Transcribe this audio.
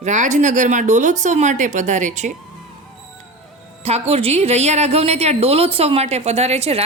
રાજનગરમાં ડોલોત્સવ માટે પધારે છે. ઠાકોરજી રૈયા રાઘવને ત્યાં ડોલોત્સવ માટે પધારે છે.